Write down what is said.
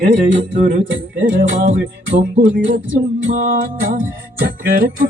ചക്കരയുണ്ടൊരു ചക്കരമാവ് കൊമ്പു നിറച്ചും മാങ്ങ ചക്കര.